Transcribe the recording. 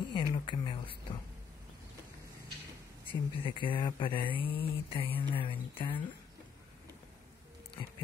Es lo que me gustó. Siempre se quedaba paradita ahí en la ventana.